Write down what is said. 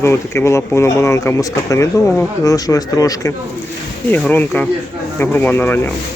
Знову таки була повна бананка муската медового, залишилось трошки. І гронка гурмана рання.